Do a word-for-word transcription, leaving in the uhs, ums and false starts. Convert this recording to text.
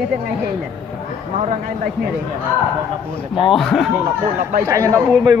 ថ្ងៃហេងមករងថ្ងៃដៃគ្នាទេ មក ដប់បួន ដប់បី ចាញ់ដប់បួន។